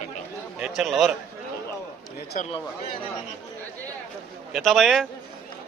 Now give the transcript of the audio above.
Nature lover. Nature lover. ಕೆತ್ತಾ bye.